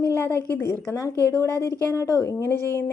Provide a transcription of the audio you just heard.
ഇല്ലാതാക്കി ദീർഘനാൾ കേടുകൂടാതിരിക്കാനാട്ടോ ഇങ്ങനെ ചെയ്യുന്നത്.